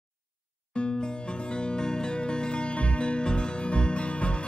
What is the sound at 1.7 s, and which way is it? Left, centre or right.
Music, left.